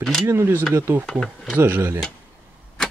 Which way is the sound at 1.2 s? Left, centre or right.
Centre.